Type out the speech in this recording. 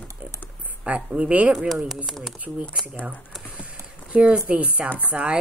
We made it really recently, 2 weeks ago. Here's the south side.